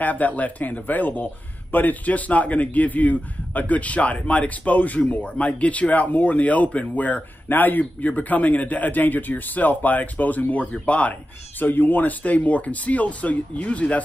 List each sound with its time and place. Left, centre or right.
0.0 s speech: left
11.6 s speech: left